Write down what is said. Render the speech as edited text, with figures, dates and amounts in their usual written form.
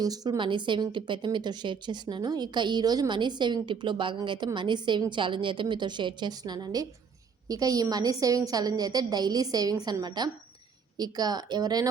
Useful money saving tip అయితే మీతో share చేస్తున్నాను. ఇక ఈరోజు మనీ సేవింగ్ టిప్లో భాగంగా అయితే money saving challenge అయితే మీతో షేర్ చేస్తున్నానండి. ఇక ఈ money saving challenge అయితే డైలీ సేవింగ్స్ అనమాట. ఇక ఎవరైనా